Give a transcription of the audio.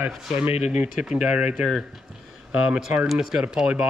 So I made a new tipping die right there. It's hardened, it's got a polybox.